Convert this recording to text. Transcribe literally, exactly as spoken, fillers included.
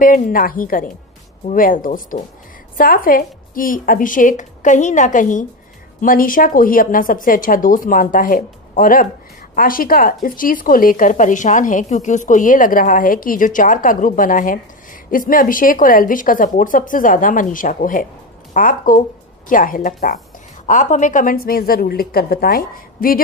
ना ही करें। वेल, दोस्तों, साफ है कि अभिषेक कहीं ना कहीं मनीषा को ही अपना सबसे अच्छा दोस्त मानता है और अब आशिका इस चीज़ को लेकर परेशान है क्योंकि उसको ये लग रहा है कि जो चार का ग्रुप बना है इसमें अभिषेक और एलविश का सपोर्ट सबसे ज़्यादा मनीषा को है। आपको क्या है लगता? आप हमें कमेंट्स में ज़रूर लिखकर बताएं। वीडियो।